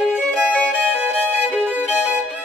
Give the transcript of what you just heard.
(no speech)